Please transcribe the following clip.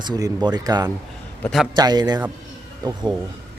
สุรินทร์บริการประทับใจนะครับ โอ้โห